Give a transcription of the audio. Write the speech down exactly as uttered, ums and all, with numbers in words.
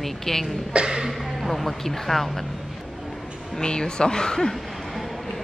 นี่เก่ง ลงมากินข้าวกัน มีอยู่สอง